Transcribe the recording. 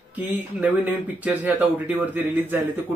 की नवीन नवीन पिक्चर्स हे आता OTT वरती रिलीज झाले, ते.